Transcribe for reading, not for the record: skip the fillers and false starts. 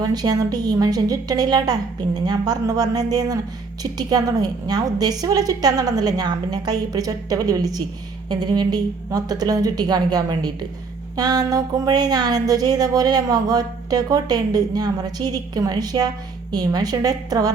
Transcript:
മനുഷ്യാന്നിട്ട് ഈ മനുഷ്യൻ ചുറ്റണില്ലാട്ടാ. പിന്നെ ഞാൻ പറഞ്ഞു പറഞ്ഞ് എന്ത് ചെയ്യുന്നതാണ്, ചുറ്റിക്കാൻ തുടങ്ങി. ഞാൻ ഉദ്ദേശിച്ച പോലെ ചുറ്റാൻ നടന്നില്ല. ഞാൻ പിന്നെ കൈ പിടിച്ച് ഒറ്റ വലി വലിച്ച്. എന്തിനു വേണ്ടി? മൊത്തത്തിലൊന്ന് ചുറ്റി കാണിക്കാൻ വേണ്ടിയിട്ട്. ഞാൻ നോക്കുമ്പോഴേ ഞാനെന്തോ ചെയ്ത പോലെ മുഖം ഒറ്റ കോട്ടയുണ്ട്. ഞാൻ പറഞ്ഞു ചിരിക്കും മനുഷ്യ, ഈ മനുഷ്യന്റെ എത്ര.